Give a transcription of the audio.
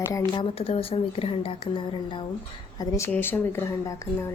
രണ്ടാമത്തെ ദിവസം വിഗ്രഹം ഉണ്ടാക്കുന്നവരുണ്ടാവും, അതിന് ശേഷം വിഗ്രഹം ഉണ്ടാക്കുന്നവരുണ്ടാവും.